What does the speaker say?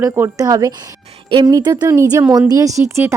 করতে হবে। এমনিতে তো নিজে মন দিয়ে শিখছি।